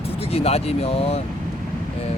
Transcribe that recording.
두둑이 낮으면.